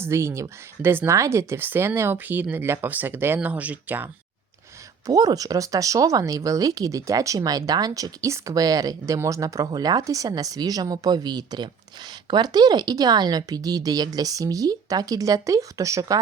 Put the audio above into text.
Магазинів, де знайдете все необхідне для повсякденного життя. Поруч розташований великий дитячий майданчик і сквери, де можна прогулятися на свіжому повітрі. Квартира ідеально підійде як для сім'ї, так і для тих, хто шукає.